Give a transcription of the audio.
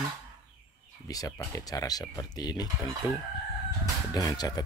Bisa pakai cara seperti ini, tentu dengan catatan.